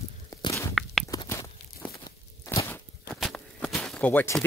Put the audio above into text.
But what today